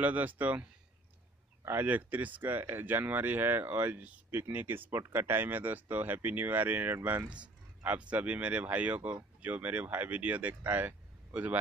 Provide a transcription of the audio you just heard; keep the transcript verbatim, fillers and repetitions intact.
Hello दोस्तों, आज इकतीस का जनवरी है और पिकनिक स्पॉट का टाइम है दोस्तों। Happy new year in advance आप सभी मेरे भाइयों को, जो मेरे भाई वीडियो देखता है उस भाई।